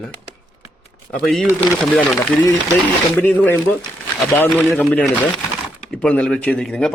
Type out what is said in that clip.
അപ്പോൾ ഈ വിധത്തിലുള്ള സംവിധാനമുണ്ട്. അപ്പോൾ ഈ കമ്പനി എന്ന് പറയുമ്പോൾ അബാ എന്ന് പറഞ്ഞ കമ്പനിയാണിത് ഇപ്പോൾ നിലവിൽ ചെയ്തിരിക്കുന്നത്.